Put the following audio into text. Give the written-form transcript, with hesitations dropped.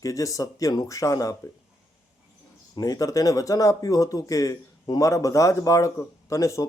કે જે સત્ય નુકસાન આપે. નહીતર તેણે વચન આપ્યું હતું કે હું મારા બધા જ બાળક તને સોંપી.